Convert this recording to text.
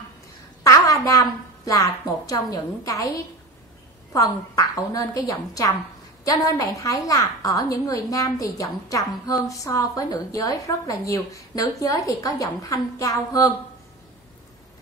Táo Adam là một trong những cái phần tạo nên cái giọng trầm. Cho nên bạn thấy là ở những người nam thì giọng trầm hơn so với nữ giới rất là nhiều. Nữ giới thì có giọng thanh cao hơn.